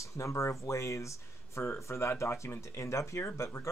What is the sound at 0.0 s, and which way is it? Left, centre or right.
Speech, left.